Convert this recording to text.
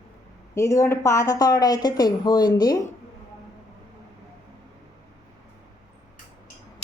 ఇదిగోండి పాత తాడు అయితే తెగిపోయింది.